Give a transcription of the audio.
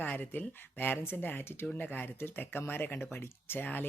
കാര്യത്തിൽ, പേരൻസിന്റെ ആറ്റിറ്റ്യൂഡിന്റെ കാര്യത്തിൽ തെക്കന്മാരെ കണ്ട് പഠിച്ചാലേ.